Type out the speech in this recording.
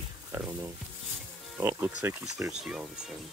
I don't know. Oh, looks like he's thirsty all of a sudden.